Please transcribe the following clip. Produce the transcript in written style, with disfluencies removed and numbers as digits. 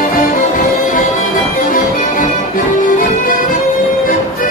(no speech)